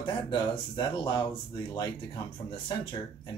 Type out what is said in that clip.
What that does is that allows the light to come from the center and